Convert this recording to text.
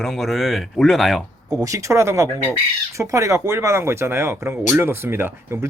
그런 거를 올려놔요. 뭐 식초라던가 뭔가 초파리가 꼬일 만한 거 있잖아요. 그런 거 올려놓습니다.